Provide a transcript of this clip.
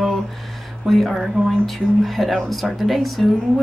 We are going to head out and start the day soon.